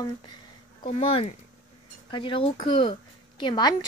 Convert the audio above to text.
것만 가지라고 이게.